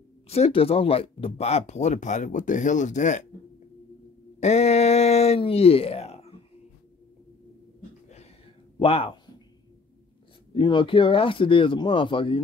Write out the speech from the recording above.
sent this, I was like, Dubai Porta Potty? What the hell is that? And yeah. Wow. You know, curiosity is a motherfucker. You